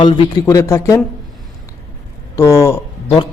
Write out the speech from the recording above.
বিক্রি করে থাকেন। তো।